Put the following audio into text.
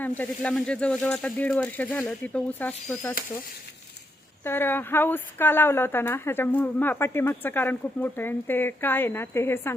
आमच्या तिथला, म्हणजे जवळजवळ आता 1.5 वर्ष झालं तिथं ऊस असतोच असतो. तर हा ऊस का लावला होता ना, ह्याच्या पाठीमागचं कारण खूप मोठं आहे आणि ते काय आहे ना ते हे सांग.